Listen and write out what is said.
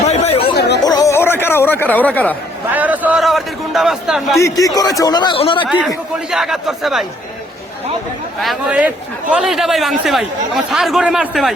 ভাই ভাই, ওরা কারা? ওরা কারা? ওরা কারা? ভাই, ওরা সোহরাওয়ার্দীর গুন্ডা মাস্তান ভাই। কি কি করেছে ওনারা? ওনারা কি কলিজা আঘাত করছে ভাই। কলেজটা ভাই ভাঙছে ভাই, আমার স্যার করে মারছে ভাই।